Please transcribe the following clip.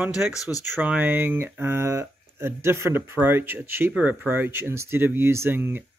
Contax was trying a different approach, a cheaper approach, instead of using